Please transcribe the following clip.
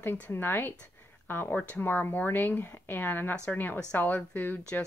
Tonight or tomorrow morning, and I'm not starting out with solid food, just